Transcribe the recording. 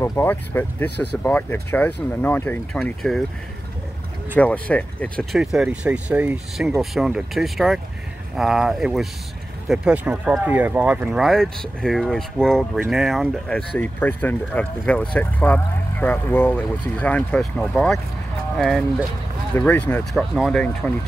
Bikes, but this is the bike they've chosen, the 1922 Velocette. It's a 230cc single cylinder two-stroke. It was the personal property of Ivan Rhodes, who is world renowned as the president of the Velocette Club throughout the world. It was his own personal bike, and the reason it's got 1922